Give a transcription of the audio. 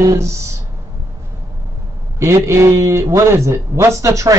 What is it? What's the trait?